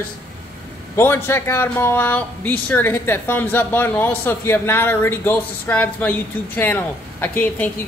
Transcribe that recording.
Go and check out them all out. Be sure to hit that thumbs up button. Also, if you have not already, go subscribe to my YouTube channel. I can't thank you